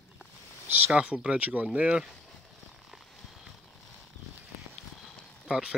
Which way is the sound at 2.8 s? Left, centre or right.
Centre.